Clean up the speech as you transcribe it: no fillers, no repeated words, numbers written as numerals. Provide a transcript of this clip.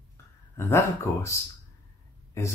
And that, of course, is